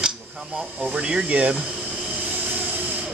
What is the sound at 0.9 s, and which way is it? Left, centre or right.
Speech, right.